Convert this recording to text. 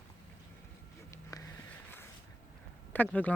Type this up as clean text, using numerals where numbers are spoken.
Tak wygląda.